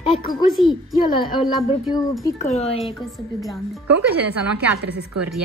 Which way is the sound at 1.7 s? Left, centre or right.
Centre.